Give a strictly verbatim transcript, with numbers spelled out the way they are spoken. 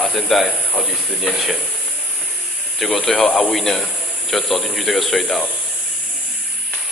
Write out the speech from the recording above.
发生在好几十年前。结果最后阿威呢就走进去这个隧道。